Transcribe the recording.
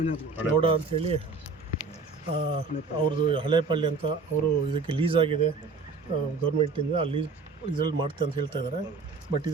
ಗೌಡ ಅಂತೇಳಿ, ಅವ್ರದ್ದು ಹಳೆ ಪಾಳ್ಯ ಅಂತ. ಅವರು ಇದಕ್ಕೆ ಲೀಸ್ ಆಗಿದೆ ಗೌರ್ಮೆಂಟಿಂದ, ಆ ಲೀಸ್ ಇದರಲ್ಲಿ ಮಾಡ್ತೆ ಅಂತ ಹೇಳ್ತಾ ಇದ್ದಾರೆ. ಬಟ್.